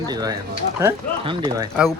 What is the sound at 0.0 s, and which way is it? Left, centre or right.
Speech, centre.